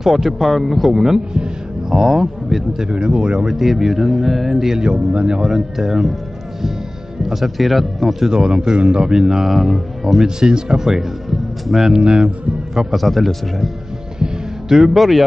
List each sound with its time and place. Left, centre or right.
0.0 s speech: centre
1.3 s music: right
2.0 s speech: centre; by 3.4 s right
3.4 s speech: centre
4.8 s speech: right
7.2 s speech: centre
8.3 s speech: centre
9.1 s speech: centre
9.5 s speech: centre
10.2 s a man's voice: centre
12.0 s speech: right
12.9 s speech: centre
14.2 s music: centre
15.0 s speech: centre